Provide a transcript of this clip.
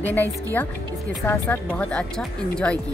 Organise किया, इसके साथ साथ बहुत अच्छा एंजॉय किया।